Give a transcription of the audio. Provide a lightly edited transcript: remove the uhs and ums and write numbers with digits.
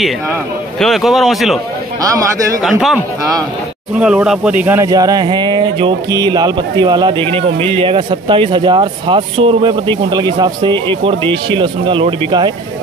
है। फिर एक और बार लो। हाँ, महादेवी। कंफर्म। हाँ। लहसुन का लोड आपको दिखाने जा रहे हैं जो कि लाल पत्ती वाला देखने को मिल जाएगा। 27,700 रुपये प्रति क्विंटल के हिसाब से एक और देशी लहसुन का लोड बिका है।